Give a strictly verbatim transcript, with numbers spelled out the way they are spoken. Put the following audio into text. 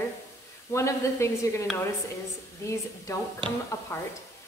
One of the things you're gonna notice is these don't come apart.